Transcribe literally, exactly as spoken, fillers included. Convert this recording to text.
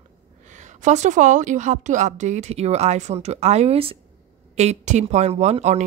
First of all, you have to update your iPhone to i O S eighteen point one on